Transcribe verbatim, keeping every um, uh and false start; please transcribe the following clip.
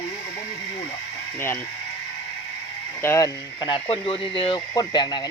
อยู่ก็บ่มีที่อยู่หรอก แม่น แต่ขนาดคนอยู่ซื่อๆคนแปลกหน้ากัน